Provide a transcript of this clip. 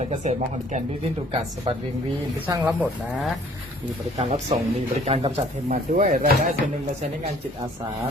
เกษตรมอขอนแก่นดิ้นดูกัดสะบัดเวียงวีนพี่ช่างรับหมดนะ มีบริการรับส่ง มีบริการกำจัดเห็บหมัดด้วย รายได้ส่วนหนึ่งเราใช้ในงานจิตอาสา